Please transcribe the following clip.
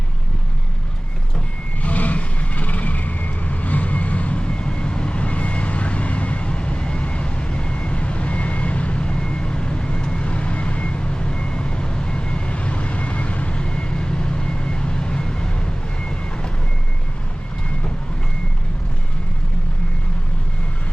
(no speech)